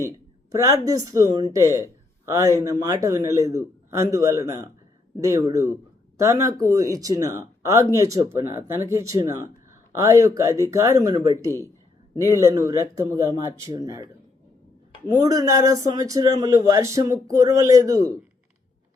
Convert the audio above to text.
ప్రార్థిస్తూ ఉంటే ఆయన మాట వినలేదు. అందువలన దేవుడు తనకు ఇచ్చిన ఆజ్ఞ చొప్పున, తనకిచ్చిన ఆ యొక్క అధికారమును బట్టి నీళ్లను రక్తముగా మార్చి ఉన్నాడు. 3.5 సంవత్సరములు వర్షము కురవలేదు.